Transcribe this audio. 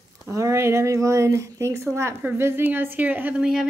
All right, everyone. Thanks a lot for visiting us here at Heavenly Heaven.